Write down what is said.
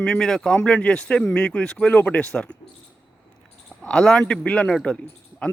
మీ మీద కంప్లైంట్ చేస్తే మీకు తీసుకుపోయి లోపటేస్తారు. అలాంటి బిల్ అన్నట్టు అది.